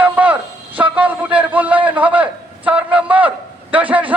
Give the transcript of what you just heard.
নম্বর, সকল ভোটের মূল্যায়ন হবে। 4 নম্বর, দেশের।